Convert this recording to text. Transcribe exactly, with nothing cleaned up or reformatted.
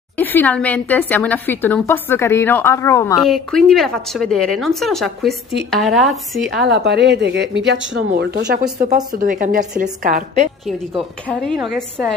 E finalmente siamo in affitto in un posto carino a Roma. E quindi ve la faccio vedere. Non solo c'ha questi arazzi alla parete che mi piacciono molto, c'è questo posto dove cambiarsi le scarpe, che io dico carino che sei.